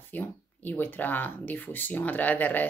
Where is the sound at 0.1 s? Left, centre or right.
Left.